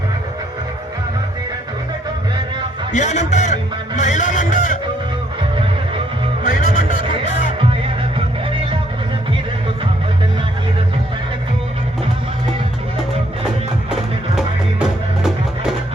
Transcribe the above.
यानंतर महिला मंडळ, महिला मंडळ कृपया.